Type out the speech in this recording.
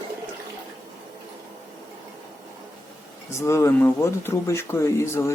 Злили ми воду трубочкою і залишили.